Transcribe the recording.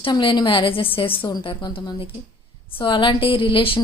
ఇష్టం లేని మ్యారేజెస్ చేస్తూ ఉంటారు కొంతమందికి. సో అలాంటి రిలేషన్.